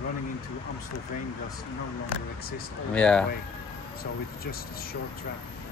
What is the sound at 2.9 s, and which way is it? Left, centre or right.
Speech, centre.